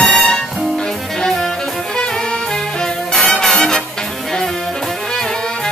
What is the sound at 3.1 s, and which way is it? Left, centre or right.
Music, centre.